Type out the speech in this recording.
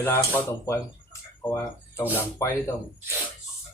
ลาพอสมควร เพราะว่าต้องดังไฟต้อง